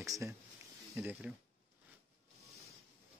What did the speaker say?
से ये देख रहे हो।